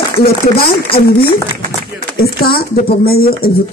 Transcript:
Lo que van a vivir está de por medio el futuro.